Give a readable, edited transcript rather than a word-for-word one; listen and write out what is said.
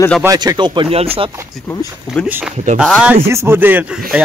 Dabei, checkt auch bei mir alles ab. Sieht man mich? Wo bin ich? Ah, hier ist Modell. Ey,